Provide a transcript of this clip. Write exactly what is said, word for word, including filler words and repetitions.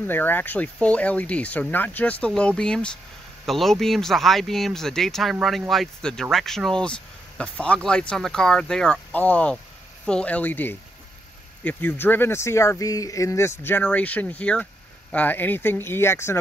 They are actually full L E D, so not just the low beams, the low beams, the high beams, the daytime running lights, the directionals, the fog lights on the car, they are all full L E D. If you've driven a C R V in this generation here, uh, anything E X and